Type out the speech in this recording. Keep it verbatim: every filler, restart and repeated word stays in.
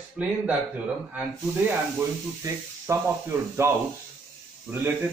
Explain that theorem, and today I am going to take some of your doubts related.